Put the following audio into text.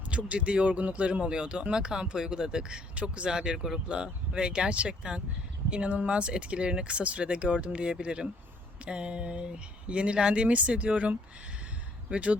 Çok ciddi yorgunluklarım oluyordu. Ama kampı uyguladık. Çok güzel bir grupla ve gerçekten inanılmaz etkilerini kısa sürede gördüm diyebilirim. Yenilendiğimi hissediyorum. Vücudum